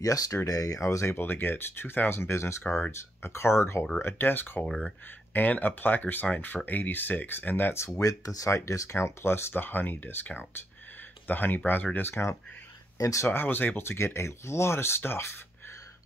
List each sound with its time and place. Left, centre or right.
0.0 s speech: left
1.1 s speech: left
4.0 s speech: left
4.6 s speech: centre
5.3 s speech: left
7.9 s speech: left
8.5 s speech: left
12.9 s speech: left
13.3 s speech: left